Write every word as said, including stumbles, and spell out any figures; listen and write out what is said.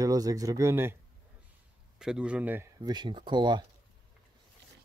Żelozek zrobiony, przedłużony wysięg koła.